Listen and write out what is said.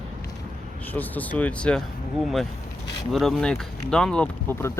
Що стосується гуми, виробник Dunlop, попри те,